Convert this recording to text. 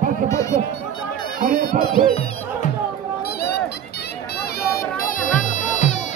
بس بس اڙي بس.